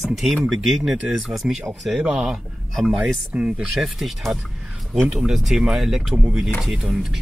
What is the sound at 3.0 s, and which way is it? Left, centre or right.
Speech, right.